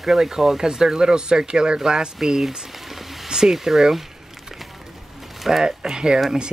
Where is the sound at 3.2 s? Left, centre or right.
Right.